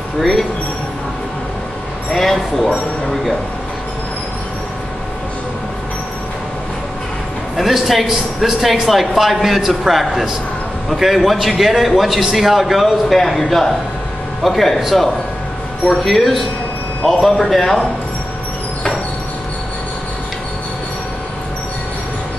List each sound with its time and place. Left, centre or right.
0.2 s speech: centre
2.0 s speech: centre
7.5 s speech: centre
16.0 s speech: centre